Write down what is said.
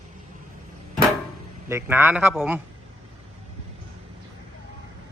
เหล็กหนานะครับผม